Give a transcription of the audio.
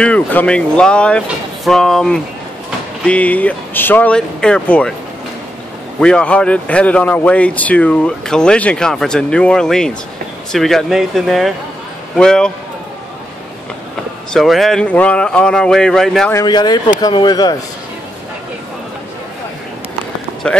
Coming live from the Charlotte Airport. We are headed on our way to Collision Conference in New Orleans. See, we got Nathan there, Will. So we're on our way right now, and we got April coming with us. So